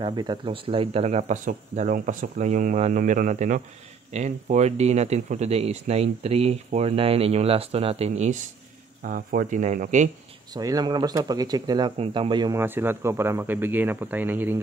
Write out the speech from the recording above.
Grabe, tatlong slide talaga pasok. Dalawang pasok lang yung mga numero natin, no? And 4D natin for today is 93, 49, and yung last two natin is 49, okay? So, yun lang mga numbers, no? Pag-check nila kung tama yung mga sinulat ko para makibigay na po tayo ng hiring.